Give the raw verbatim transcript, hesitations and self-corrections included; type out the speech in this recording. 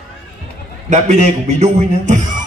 Đạp bê đê cũng bị đuôi nữa.